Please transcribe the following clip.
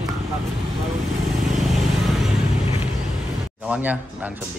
Các bác nhá, đang chuẩn bị.